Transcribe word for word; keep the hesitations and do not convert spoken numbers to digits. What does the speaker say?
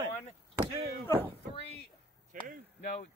One, two, three. Two? No.